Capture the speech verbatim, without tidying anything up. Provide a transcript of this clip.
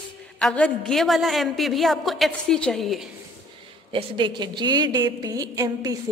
अगर ये वाला एमपी भी आपको एफसी चाहिए, जैसे देखिए G D P M P से।